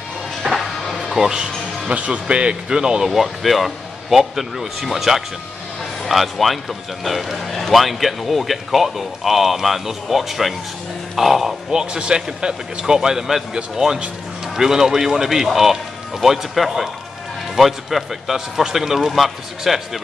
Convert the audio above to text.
Of course, Mr. Uzbek doing all the work there. Bob didn't really see much action as Wang comes in now. Wang getting low, getting caught though. Oh man, those block strings. Oh, blocks the second hit but gets caught by the mid and gets launched. Really not where you want to be. Oh, avoids it perfect. Avoids it perfect. That's the first thing on the roadmap to success. There.